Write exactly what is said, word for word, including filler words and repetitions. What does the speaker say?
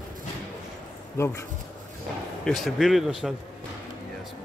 Dobro. Jeste bili do sad? Jesmo.